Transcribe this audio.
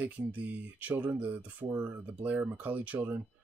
Taking the children, the four of the Blair McCulley children,